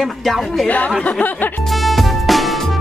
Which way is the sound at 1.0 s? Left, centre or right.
Left.